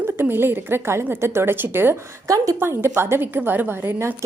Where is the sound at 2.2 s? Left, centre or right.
Right.